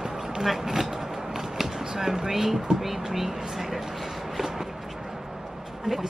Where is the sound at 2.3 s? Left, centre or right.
Centre.